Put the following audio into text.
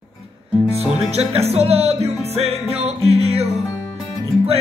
Sono in cerca solo di un segno io. In